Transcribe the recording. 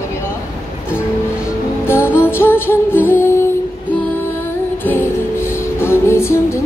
個個初春的花期，和你參。